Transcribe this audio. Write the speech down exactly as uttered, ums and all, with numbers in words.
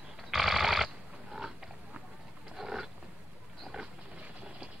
(no speech)